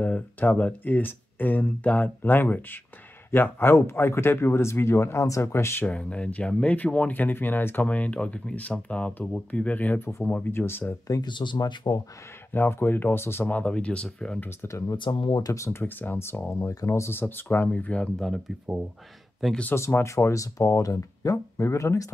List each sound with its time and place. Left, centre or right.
0.0 s speech: left
5.9 s speech: centre
11.2 s speech: left
11.7 s speech: left
12.5 s speech: left; by 14.4 s centre
14.7 s speech: left
15.0 s speech: left
15.5 s speech: left
15.8 s speech: left
19.7 s speech: left